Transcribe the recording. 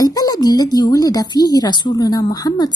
البلد الذي ولد فيه رسولنا محمد.